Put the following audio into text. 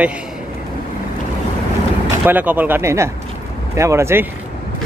पहिला कपाल काट्ने होइन, त्यहाँबाट चाहिँ।